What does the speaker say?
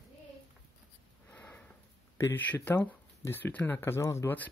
Пересчитал, действительно оказалось 25.